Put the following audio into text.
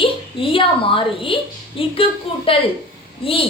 ஈயா மாறி இக்கு கூட்டல் ஈ.